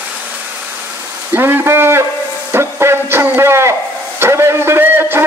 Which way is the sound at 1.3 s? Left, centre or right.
Right.